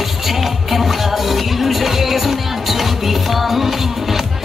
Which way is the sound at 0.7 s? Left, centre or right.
Centre.